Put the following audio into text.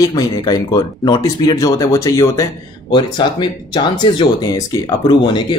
1 महीने का इनको नोटिस पीरियड जो होता है वो चाहिए होता है, और साथ में चांसेस जो होते हैं इसके अप्रूव होने के।